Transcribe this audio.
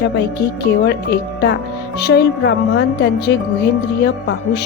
पैकी केवळ एकटा शैल ब्राह्मण त्यांचे गुहेंद्रिय पाहू.